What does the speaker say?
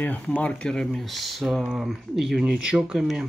Маркерами, с юничоками.